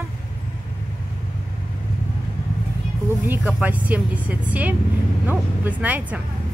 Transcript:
Клубника по 77. Ну, вы знаете,